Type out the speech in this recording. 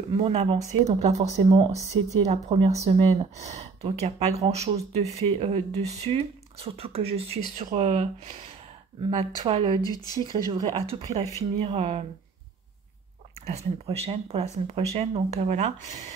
Mon avancée, donc là forcément c'était la première semaine, donc il n'y a pas grand chose de fait dessus, surtout que je suis sur ma toile du tigre et je voudrais à tout prix la finir la semaine prochaine, pour la semaine prochaine, donc voilà.